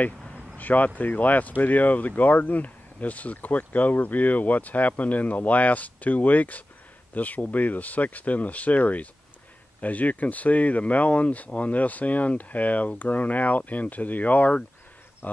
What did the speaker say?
I shot the last video of the garden. This is a quick overview of what's happened in the last 2 weeks. This will be the sixth in the series. As you can see, the melons on this end have grown out into the yard.